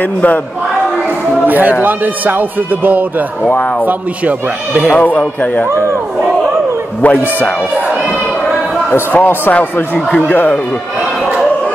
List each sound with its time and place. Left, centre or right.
0.0 s a man's voice: left
1.4 s a man's voice: right
4.9 s a man's voice: left
7.0 s a man's voice: left
9.1 s speech: left
9.9 s speech: centre